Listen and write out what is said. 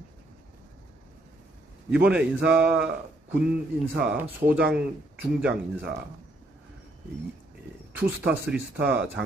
이번에 인사, 군 인사, 소장, 중장 인사, 2스타, 3스타